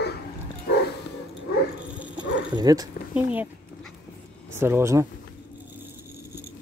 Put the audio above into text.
Привет. Привет. Осторожно.